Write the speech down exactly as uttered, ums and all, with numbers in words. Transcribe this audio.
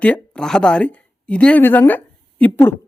రహదారి. ఇదే విధంగా ఇప్పుడు.